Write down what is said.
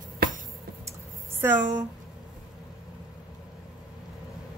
So.